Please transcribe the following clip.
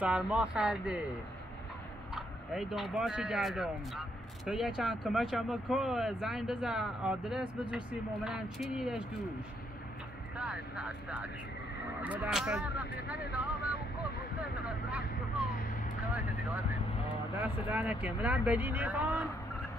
سرما خورده. ای دنبالش گردم. تو یه چند کمکم بکن، زنگ بزن، آدرس بجوسی، مؤمنم چی دیرش دوش. دست در نکنه. منم بدی نیخوان.